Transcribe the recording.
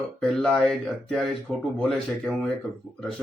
પહેલાં એ જ અત્યારે જ ખોટું બોલે છે કે હું એક રસોઈ.